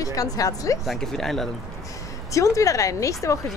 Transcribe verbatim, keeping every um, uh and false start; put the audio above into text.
Mich ganz herzlich. Danke für die Einladung. Tunt wieder rein. Nächste Woche.